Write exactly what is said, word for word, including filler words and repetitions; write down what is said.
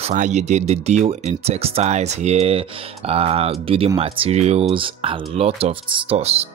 You did the deal in textiles here, uh, building materials, a lot of stuff.